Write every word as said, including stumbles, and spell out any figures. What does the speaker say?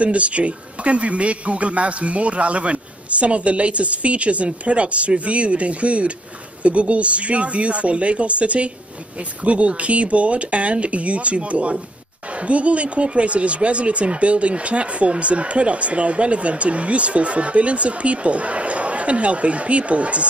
Industry. How can we make Google Maps more relevant? Some of the latest features and products reviewed include the Google Street View for Lagos City, Google Keyboard, and YouTube Go. Google Incorporated is resolute in building platforms and products that are relevant and useful for billions of people and helping people to